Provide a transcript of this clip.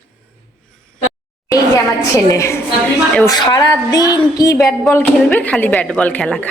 এই যে আমার ছেলে, ও সারাদিন কি ব্যাট বল খেলবে, খালি ব্যাট বল খেলা।